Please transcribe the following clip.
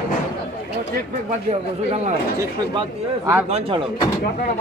Check fake বাদ দিয়ে আর গান ছাড়ো।